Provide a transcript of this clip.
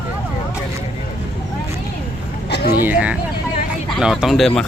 นี่ฮะ เราต้องเดินมา